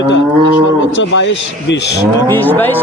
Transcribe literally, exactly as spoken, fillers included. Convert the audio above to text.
Litre, আর সর্বোচ্চ বাইশ বিশ। বিশ বাইশ।